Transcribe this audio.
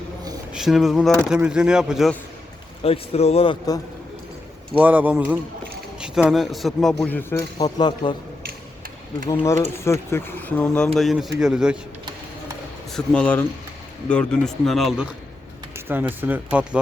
Şimdi biz bunların temizliğini yapacağız. Ekstra olarak da bu arabamızın iki tane ısıtma bujisi patlaklar. Biz onları söktük. Şimdi onların da yenisi gelecek. Isıtmaların dördünün üstünden aldık. İki tanesini patlak.